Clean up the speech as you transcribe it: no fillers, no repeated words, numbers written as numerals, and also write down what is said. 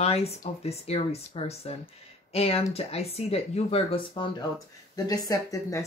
Lies of this Aries person. And I see that you Virgos found out the deceptiveness.